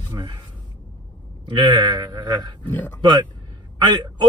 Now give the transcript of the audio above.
Yeah. But